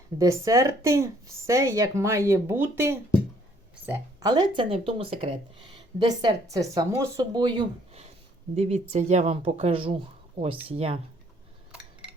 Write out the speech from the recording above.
Десерти, все як має бути. Все. Але це не в тому секрет. Десерт — це само собою. Дивіться, я вам покажу. Ось я.